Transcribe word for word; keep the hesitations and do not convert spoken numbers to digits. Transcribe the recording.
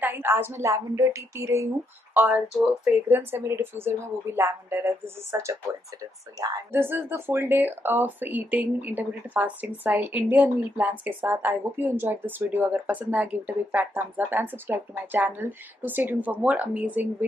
Time आज मैं lavender tea P रही हूँ और जो फ्रेग्रेंस है मेरे डिफ्यूजर में वो भी लैवेंडर है। This is such a coincidence. So yeah, this is the full day of eating intermittent fasting style Indian meal plans के साथ। I hope you enjoyed this video. अगर पसंद आया, give it a big fat thumbs up and subscribe to my channel to stay tuned for more amazing.